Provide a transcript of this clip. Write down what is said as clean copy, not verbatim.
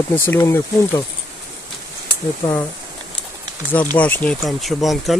Населенных пунктов. Это за башней там Чабан-Кале.